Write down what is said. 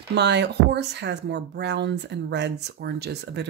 My horse has more browns and reds, oranges, a bit